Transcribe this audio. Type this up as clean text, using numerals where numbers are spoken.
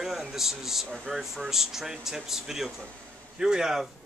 And this is our very first TradeTips video clip. Here we have